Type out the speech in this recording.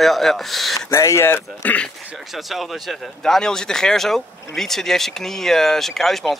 Nee, Ik zou het zelf nooit zeggen. Daniel zit in Gerso. Wietse die heeft zijn knie, zijn kruisband.